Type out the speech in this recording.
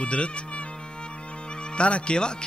કુદરત, તારા કેવા.